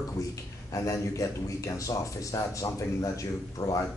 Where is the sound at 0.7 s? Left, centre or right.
Left.